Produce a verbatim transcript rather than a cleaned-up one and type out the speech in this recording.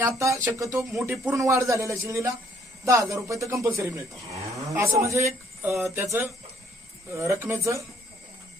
आता शक्यतो मोठी पूर्ण वाढ झालेल्या शेळीला दहा हजार रुपये तर कंपल्सरी मिळतात. असं म्हणजे एक अं, त्याचं अं, रकमेचं.